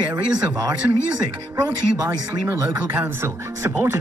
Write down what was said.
Areas of art and music, brought to you by Sliema Local Council, supported.